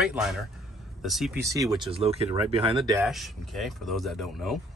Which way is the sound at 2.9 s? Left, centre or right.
Centre.